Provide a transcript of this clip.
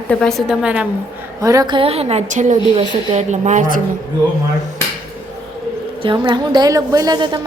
તો પાછું તમારા આમ હરખ હે ને, આજ છેલ્લો દિવસ હતો એટલે માર્ચનો. જો માર્ચ. જે હમણાં હું ડાયલોગ બોલ્યા હતા.